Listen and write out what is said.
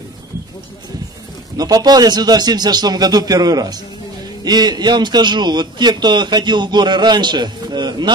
Но попал я сюда в 76 году первый раз. И я вам скажу, вот те, кто ходил в горы раньше,